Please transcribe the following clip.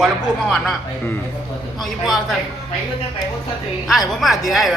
วลำพูมาหอนเนาะ เอาอีพ่อสั่น ไปอยู่แต่ไปบ่ทั่วถึง ไอ้บ่มาติไอ้